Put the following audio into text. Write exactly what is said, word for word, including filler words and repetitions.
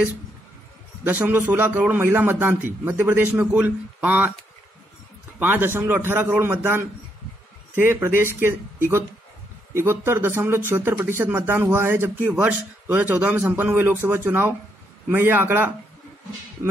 दशमलव सोलह करोड़ महिला मतदान थी। मध्य प्रदेश में कुल पाँच पाँच दशमलव अठारह करोड़ मतदान थे। प्रदेश के इकहत्तर दशमलव छिहत्तर प्रतिशत मतदान हुआ है, जबकि वर्ष दो हज़ार चौदह में संपन्न हुए लोकसभा चुनाव में यह आंकड़ा।